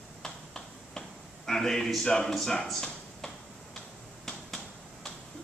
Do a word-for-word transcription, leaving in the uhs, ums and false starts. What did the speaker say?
and eighty-seven cents.